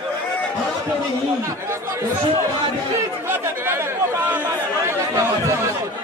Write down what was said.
Arákùnrin yìí èṣù pàdé.